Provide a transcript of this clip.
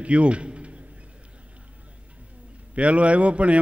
ક્યુ પહેલો આવ્યો પણ.